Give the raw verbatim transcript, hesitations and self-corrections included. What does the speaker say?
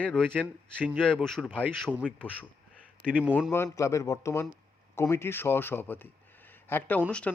রয়েছেন সৃঞ্জয় বসুর ভাই সৌমিক বসু। তিনি মোহনবাগান ক্লাবের বর্তমান কমিটির সহসভাপতি। একটা অনুষ্ঠান।